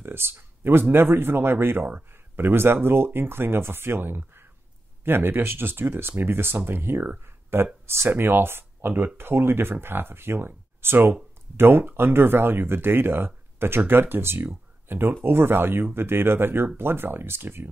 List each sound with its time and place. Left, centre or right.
0.0 s speech: right